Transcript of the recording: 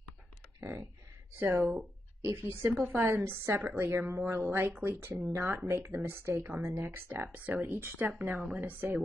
Okay, so if you simplify them separately, you're more likely to not make the mistake on the next step. So at each step now, I'm going to say